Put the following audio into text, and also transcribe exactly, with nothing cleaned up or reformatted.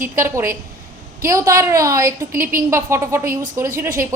চিৎকার করে কেউ তার একটু ক্লিপিং বা photo photo use করেছিল, সেই।